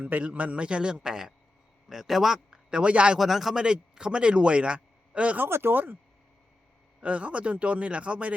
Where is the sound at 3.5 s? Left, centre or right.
Centre.